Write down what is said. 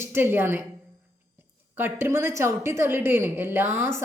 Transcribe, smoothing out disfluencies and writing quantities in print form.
ഇഷ്ടമില്ലാന്ന്. കട്ടിലുമെന്ന് ചവിട്ടി തള്ളിയിട്ടേന് എല്ലാ.